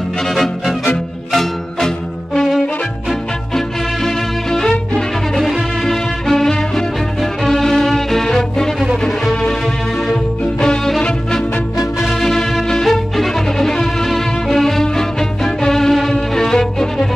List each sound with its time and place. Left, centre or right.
0.3 s music: centre
11.0 s music: centre